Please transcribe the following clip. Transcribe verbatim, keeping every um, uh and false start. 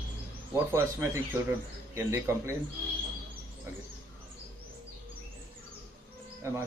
What for asthmatic children? Can they complain? Okay. Am I